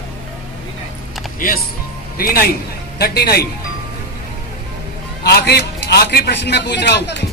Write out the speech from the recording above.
Yes, 39, 39। आखिरी प्रश्न मैं पूछ रहा हूँ।